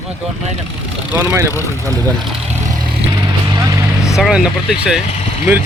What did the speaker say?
2 महिन्यापूर्वी. 2 महिन्यापासून चालू झालं. सगळ्यांना प्रतीक्षा आहे मिरची.